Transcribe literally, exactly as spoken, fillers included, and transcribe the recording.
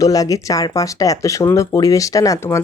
লাগে চারপাশটা, এত সুন্দর পরিবেশটা না তোমার।